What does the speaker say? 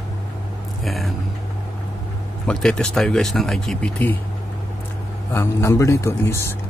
And magte-test tayo guys ng IGBT. Ang number nito is